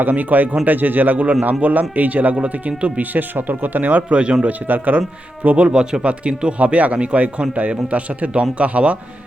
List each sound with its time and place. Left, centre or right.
0.0 s speech: right
3.0 s speech: right
4.2 s a man's voice: right
5.4 s speech: right
5.7 s a man's voice: centre
6.0 s speech: right